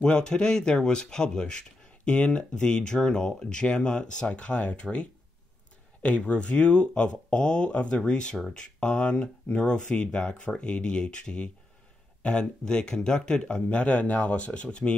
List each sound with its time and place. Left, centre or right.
0.0 s speech: left
6.0 s speech: left